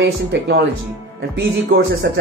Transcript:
Technology, and PG courses such